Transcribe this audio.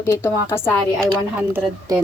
Dito mga kasari ay 110.